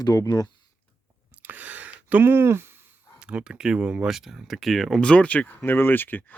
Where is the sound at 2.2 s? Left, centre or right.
Right.